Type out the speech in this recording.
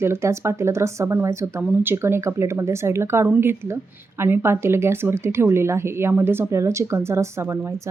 त्याच पातेल्यात रस्सा बनवायचा होता, म्हणून चिकन एका प्लेटमध्ये साईडला काढून घेतलं आणि मी पातेलं गॅसवरती ठेवलेलं आहे. यामध्येच आपल्याला चिकनचा रस्सा बनवायचा.